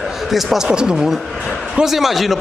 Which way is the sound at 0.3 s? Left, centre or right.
Centre.